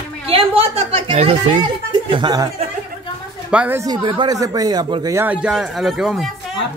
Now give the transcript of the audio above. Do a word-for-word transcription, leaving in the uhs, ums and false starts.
¿Quién vota para que Eso sí. Va, Bessy, prepárese, pues, hija, porque ya, ya a lo que vamos.